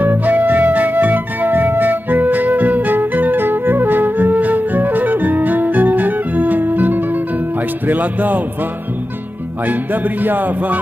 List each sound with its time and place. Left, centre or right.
0.0 s flute: right
9.7 s music: right